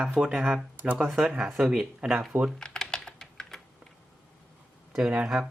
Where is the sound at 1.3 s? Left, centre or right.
Centre.